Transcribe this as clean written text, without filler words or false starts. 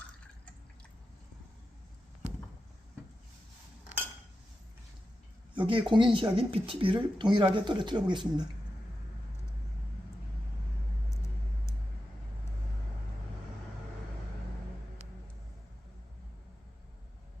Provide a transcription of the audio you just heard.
여기에 공인시약인 BTB를 동일하게 떨어뜨려 보겠습니다.